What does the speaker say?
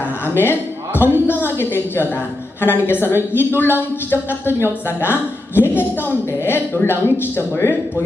아멘. 건강하게 될지어다. 하나님께서는 이 놀라운 기적 같은 역사가 예배 가운데 놀라운 기적을 보여.